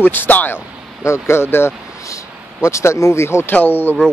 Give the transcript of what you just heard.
With style. Like what's that movie, Hotel